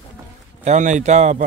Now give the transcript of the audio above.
Ya necesitaba para.